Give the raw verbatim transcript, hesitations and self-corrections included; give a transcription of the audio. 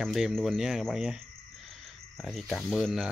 Đêm luôn nhé các bác nhé. Đấy, thì cảm ơn.